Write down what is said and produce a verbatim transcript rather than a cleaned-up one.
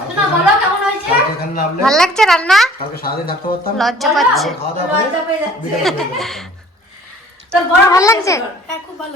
না বলো কেমন হয়েছে? কালকে এখানে নামলে ভালো লাগছে রান্না? কালকে সারাদিন থাকতে পারতাম। লজ্জা পাচ্ছে। খাওয়া দাওয়া করে লজ্জা পেয়ে যাচ্ছে। বিকালে চলে যেতে পারতাম। তোর বড় ভালো লাগছে? হ্যাঁ, খুব ভালো।